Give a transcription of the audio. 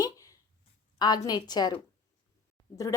ఆజ్ఞ ఇచ్చారు. దృఢ.